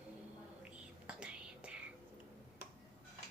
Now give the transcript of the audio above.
Bu kadar yeter.